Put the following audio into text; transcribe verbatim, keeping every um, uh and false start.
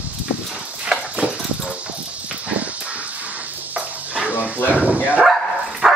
We're gonna collect the gas.